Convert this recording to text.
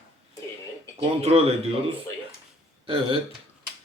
Kontrol ediyoruz. Evet.